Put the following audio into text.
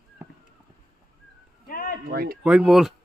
White. White ball.